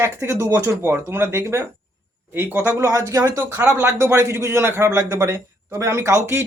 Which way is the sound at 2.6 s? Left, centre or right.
Right.